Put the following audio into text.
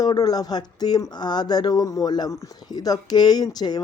ഭക്തിയും ആദരവും മൂലം ഇതൊക്കെയും.